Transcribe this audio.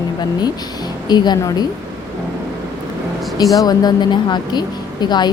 ಬನ್ನಿ. ಈಗ ನೋಡಿ, ಈಗ ಒಂದೊಂದನ್ನೇ ಹಾಕಿ ಈಗ.